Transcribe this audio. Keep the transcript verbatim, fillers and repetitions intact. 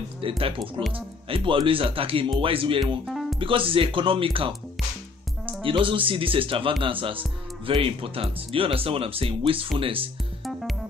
uh, type of cloth. And people always attacking him. Oh, why is he wearing one? Because it's economical. He doesn't see this extravagance as very important. Do you understand what I'm saying? Wastefulness.